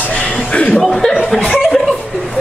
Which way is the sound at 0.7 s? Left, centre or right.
Centre.